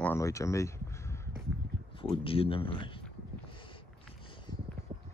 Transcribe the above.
Uma noite é meio fodida, meu velho.